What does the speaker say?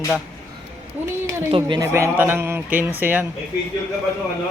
Kunin niyo na rin Ito, binebenta ng 15 yan. May picture ka ba nung ano?